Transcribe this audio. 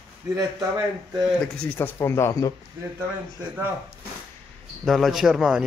Direttamente. Perché si sta sfondando. Direttamente dalla Germania.